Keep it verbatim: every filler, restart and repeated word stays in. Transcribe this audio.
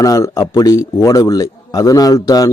ஆனால் அப்படி ஓடவில்லை. அதனால்தான்.